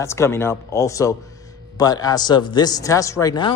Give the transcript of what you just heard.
That's coming up also. But as of this test right now,